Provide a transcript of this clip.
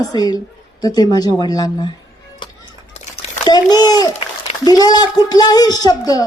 असेल तर ते माझ्या वडिलांना आहे. त्यांनी दिलेला कुठलाही शब्द.